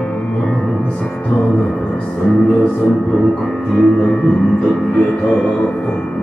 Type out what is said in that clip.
Samyasambhung.